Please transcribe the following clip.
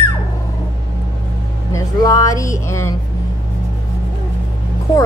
And there's Lottie and Coraline.